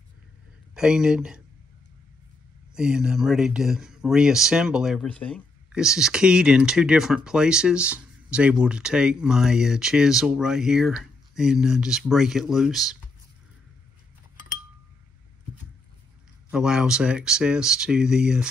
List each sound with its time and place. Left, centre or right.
0.7 s speech: centre
2.7 s speech: centre
16.4 s speech: centre